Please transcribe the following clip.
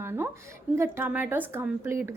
ఇంకా టమాటోస్ కంప్లీట్గా.